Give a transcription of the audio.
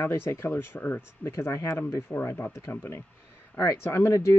Now they say Colors for Earth because I had them before I bought the company. All right, so I'm going to do